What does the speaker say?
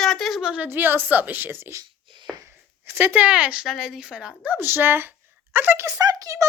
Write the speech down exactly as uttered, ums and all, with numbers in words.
Też może dwie osoby się zmieści. Chcę też na Lenifera. Dobrze. A takie sanki.